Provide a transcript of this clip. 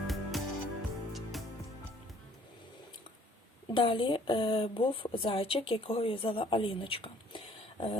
Далі був зайчик, якого в'язала Аліночка.